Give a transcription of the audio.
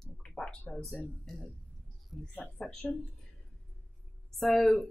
We'll come back to those in this next section. So